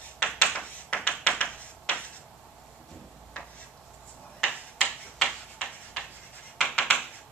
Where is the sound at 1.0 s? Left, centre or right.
Left.